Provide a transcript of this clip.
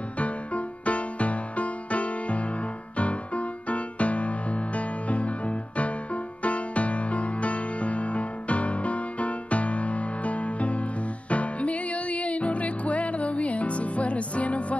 Mediodía y no recuerdo bien si fue recién o fue.